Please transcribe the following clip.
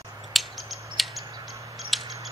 (no speech)